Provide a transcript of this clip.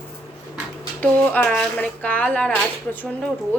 তো মানে কাল আর আজ প্রচণ্ড রোদ।